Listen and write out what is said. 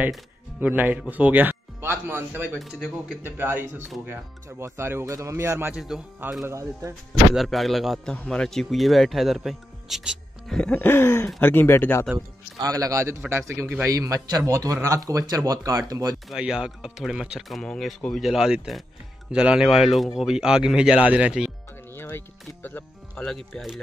Night, good night. वो सो गया। बात मानते हैं भाई बच्चे, देखो कितने प्यारी से सो गया। मच्छर बहुत सारे हो गए, तो मम्मी यार माचिस दो, आग लगा देते हैं। इधर पे आग लगाता हूँ, हमारा चीकू ये बैठा है इधर पे, हर कहीं बैठ जाता है वो तो। आग लगा देते फटाक से, क्योंकि भाई मच्छर बहुत हो, रात को मच्छर बहुत काटते हैं बहुत। भाई आग अब थोड़े मच्छर कम होंगे, इसको भी जला देते हैं। जलाने वाले लोगों को भी आग में जला देना चाहिए। आग नहीं है भाई, कितनी मतलब अलग ही प्यारी।